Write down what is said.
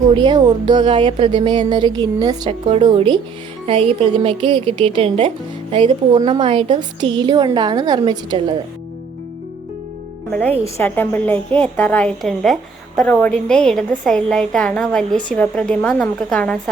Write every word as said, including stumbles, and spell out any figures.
കൂടിയ ഊർധ്വകായ പ്രതിമ എന്നൊരു ഗിന്നസ് റെക്കോർഡ് കൂടി ഈ പ്രതിമയ്ക്ക് കിട്ടിയിട്ടുണ്ട്. ഇത് പൂർണ്ണമായിട്ടും സ്റ്റീല് കൊണ്ടാണ് നിർമ്മിച്ചിട്ടുള്ളത്. നമ്മൾ ഈശാ ടെമ്പിളിലേക്ക് എത്താറായിട്ടുണ്ട്. അപ്പോൾ റോഡിന്റെ ഇടത് സൈഡിലായിട്ടാണ് വലിയ ശിവപ്രതിമ നമുക്ക് കാണാൻ.